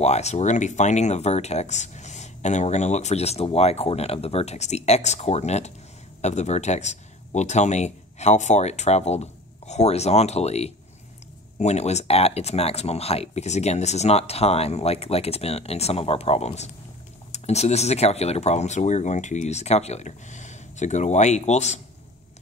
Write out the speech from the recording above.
Y. So we're going to be finding the vertex, and then we're going to look for just the y coordinate of the vertex. The x coordinate of the vertex will tell me how far it traveled horizontally when it was at its maximum height. Because again, this is not time like it's been in some of our problems. And so this is a calculator problem, so we're going to use the calculator. So go to y equals.